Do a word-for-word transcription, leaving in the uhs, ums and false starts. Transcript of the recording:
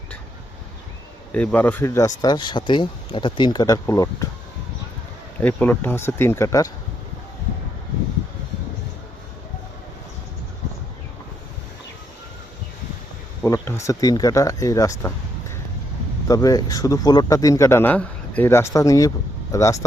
এই বারো ফিট রাস্তার সাথেই একটা তিন কাটার প্লট। এই প্লটটা হচ্ছে তিন কাটার। প্লটটা হচ্ছে তিন কাটা এই রাস্তা। তবে শুধু প্লটটা তিন কাটা না, এই রাস্তা নিয়ে রাস্তা।